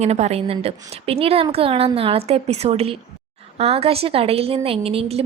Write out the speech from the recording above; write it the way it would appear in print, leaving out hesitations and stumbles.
ഇങ്ങനെ പറയുന്നുണ്ട്. പിന്നീട് നമുക്ക് കാണാം നാളത്തെ എപ്പിസോഡിൽ ആകാശ് കടയിൽ നിന്ന് എങ്ങനെയെങ്കിലും